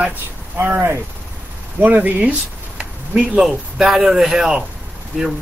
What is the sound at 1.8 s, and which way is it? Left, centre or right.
Speech, right.